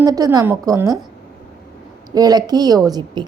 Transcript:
എന്നിട്ട് നമുക്കൊന്ന് ഇളക്കി യോജിപ്പിക്കാം.